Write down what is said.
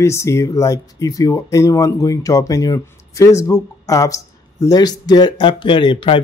Privacy, like if you anyone going to open your Facebook apps, let's there appear a privacy.